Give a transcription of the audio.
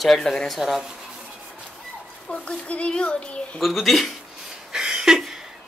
Shirt लग रहे हैं सर आप। और गुदगुदी भी हो रही है। गुदगुदी।